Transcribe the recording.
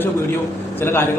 Video ചില കാര്യങ്ങൾ.